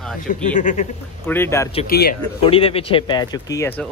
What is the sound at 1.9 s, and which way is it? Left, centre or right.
Speech, left.